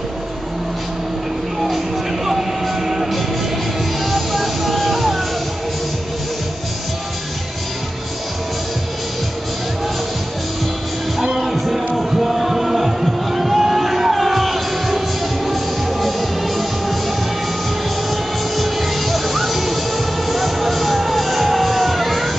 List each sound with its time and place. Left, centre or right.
2.2 s music: centre
11.3 s music: centre
18.1 s music: centre